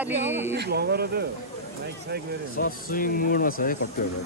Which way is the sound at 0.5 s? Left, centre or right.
Right.